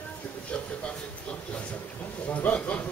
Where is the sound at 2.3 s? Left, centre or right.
Left.